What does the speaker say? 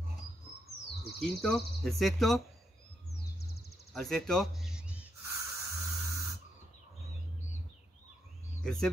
El quinto, el sexto, al sexto. El séptimo.